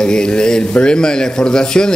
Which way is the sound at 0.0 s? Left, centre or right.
Centre.